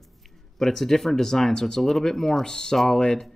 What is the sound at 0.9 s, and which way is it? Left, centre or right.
Speech, centre.